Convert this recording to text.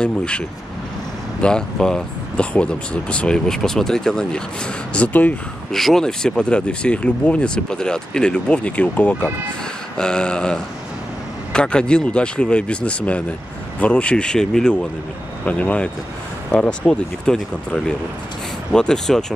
Мыши, да, по доходам по своим. Вы же посмотрите на них. Зато их жены все подряд и все их любовницы подряд, или любовники, у кого как, как один удачливые бизнесмены, ворочающие миллионами, понимаете? А расходы никто не контролирует. Вот и все, о чем.